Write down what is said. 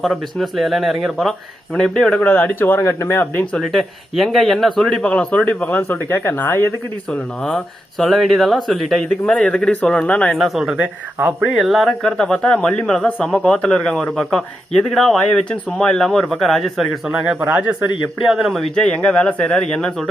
போறோம், பிசினஸ்ல எல்லாம் இறங்கிட போறோம், இவனை எப்படி விடக்கூடாது, அடிச்சு ஓரம் கட்டணுமே அப்படின்னு சொல்லிட்டு எங்க என்ன சொல்லிடி பார்க்கலாம் சொல்லிடி பார்க்கலாம்னு சொல்லிட்டு கேட்க, நான் எதுக்குடி சொல்லணும், சொல்ல வேண்டியதெல்லாம் சொல்லிட்டேன், இதுக்கு மேல எதுக்குடி சொல்லணும்னா நான் என்ன சொல்றது அப்படி எல்லாரும் கருத்தை பார்த்தா மல்லி மேலதான் செம்ம கோவத்துல இருக்காங்க. ஒரு பக்கம் எதுக்குடா வாயை வச்சுன்னு சும்மா இல்லாம ஒரு பக்கம் ராஜேஸ்வரி கிட்ட சொன்னாங்க. இப்ப ராஜேஸ்வரி எப்படியாவது நம்ம விஜய் எங்க வேலை செய்யறாரு என்னன்னு சொல்லிட்டு.